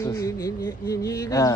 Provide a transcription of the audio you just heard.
你一个。